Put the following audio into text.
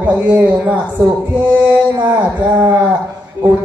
ภเยนะสุเขนะจา อุ